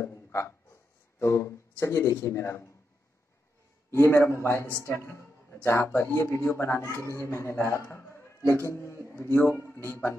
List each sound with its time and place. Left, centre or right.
0.0 s a sound: left
1.2 s speech: left
4.0 s a man's voice: left